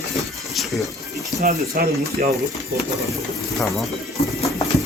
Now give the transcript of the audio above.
Çıkıyor. İki tane sarımız yavru. Orta başı. Tamam.